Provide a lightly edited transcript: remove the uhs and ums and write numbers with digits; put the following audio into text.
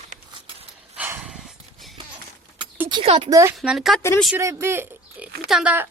İki katlı. Yani kat dediğimiz şuraya bir tane daha.